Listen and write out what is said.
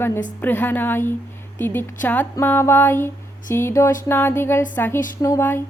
നിസ്പൃഹനായി തിദിക്ഷാത്മാവായി ശീതോഷ്ണാദികൾ സഹിഷ്ണുവായി.